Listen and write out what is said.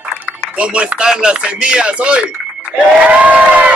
¿Cómo están las semillas hoy?